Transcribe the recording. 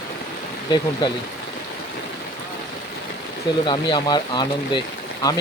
দেখুন খালি, চলুন আমি আমার আনন্দে আমি।